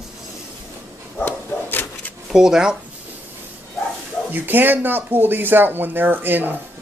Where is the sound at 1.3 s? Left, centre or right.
Left.